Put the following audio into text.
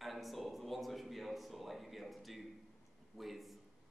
And sort of the ones which will be able to sort of like you'll be able to do with